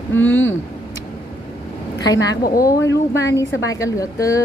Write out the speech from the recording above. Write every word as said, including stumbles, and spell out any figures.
อืม ใครมาก็บอกโอ้ยลูกบ้านนี้สบายกันเหลือเกิ